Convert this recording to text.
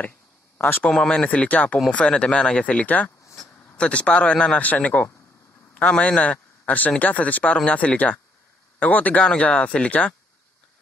Ας πούμε, άμα είναι θηλυκιά που μου φαίνεται εμένα για θηλυκιά, θα της πάρω έναν αρσενικό. Άμα είναι αρσενικιά, θα της πάρω μια θηλυκιά. Εγώ την κάνω για θηλυκιά.